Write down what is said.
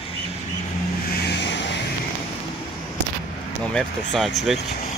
Nomer 93lik.